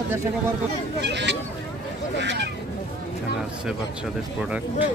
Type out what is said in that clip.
এখানে আছে বাচ্চাদের প্রোডাক্ট।